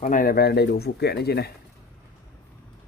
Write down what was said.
Con này là về đầy đủ phụ kiện đấy chị này.